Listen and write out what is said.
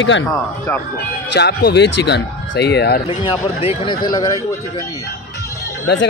Chicken? हाँ, चाप को। चाप को वेज चिकन, सही है यार। लेकिन यहाँ पर देखने से लग रहा है कि वो चिकन ही है। वैसे।